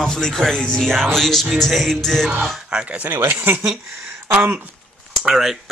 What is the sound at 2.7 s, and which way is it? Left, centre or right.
Speech, centre.